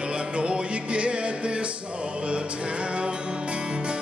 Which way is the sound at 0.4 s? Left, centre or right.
Right.